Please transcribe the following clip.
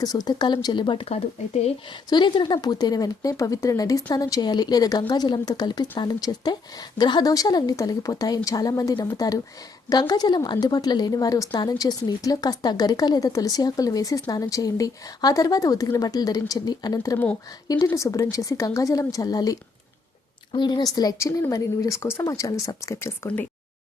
సూతకాలం చెల్లుబాటు కాదు. అయితే సూర్యగ్రహణం పూర్తయిన వెంటనే పవిత్ర నదీ స్నానం చేయాలి లేదా గంగాజలంతో కలిపి స్నానం చేస్తే గ్రహ దోషాలన్నీ తొలగిపోతాయని చాలామంది నమ్ముతారు. గంగాజలం అందుబాటులో లేని వారు స్నానం చేసిన నీటిలో కాస్త గరిక లేదా తులసి ఆకులు వేసి స్నానం చేయండి. ఆ తర్వాత ఉతికిన బట్టలు ధరించండి. అనంతరము ఇంటిని శుభ్రం చేసి గంగాజలం చల్లాలి. వీడియో నచ్చితే లైక్ చేయండి. మరిన్ని వీడియోస్ కోసం మా ఛానల్ సబ్స్క్రైబ్ చేసుకోండి.